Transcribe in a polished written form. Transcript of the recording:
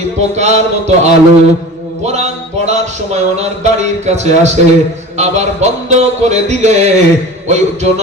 পোকার মতো আলো কোরআন পড়ার সময় ওনার বাড়ির কাছে আসে, আবার বন্ধ করে দিলে ওই।